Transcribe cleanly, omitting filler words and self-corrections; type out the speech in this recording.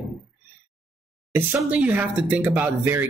It's something you have to think about very